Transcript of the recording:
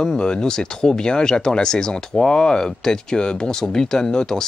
Nous c'est trop bien, j'attends la saison 3, peut-être que bon, son bulletin de notes en